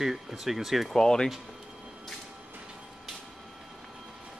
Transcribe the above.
So you can see the quality.